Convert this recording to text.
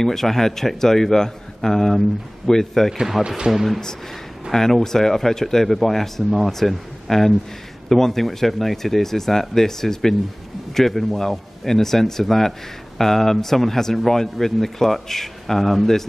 Which I had checked over with Kent High Performance, and also I've had checked over by Aston Martin, and the one thing which I've noted is that this has been driven well, in the sense of that someone hasn't ridden the clutch, there's